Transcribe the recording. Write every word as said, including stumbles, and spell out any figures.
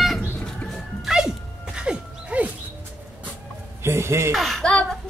Hey, hey, hey. Hey, hey. Baba.